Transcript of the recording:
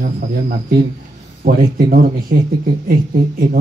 Fabián Martín por este enorme gesto.